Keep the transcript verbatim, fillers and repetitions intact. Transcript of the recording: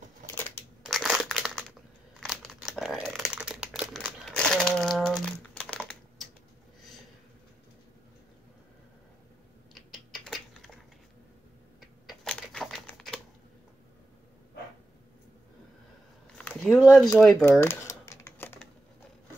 All right. Um, I do love Zoidberg.